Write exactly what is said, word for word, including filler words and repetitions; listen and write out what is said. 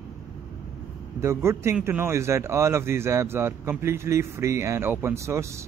The good thing to know is that all of these apps are completely free and open source.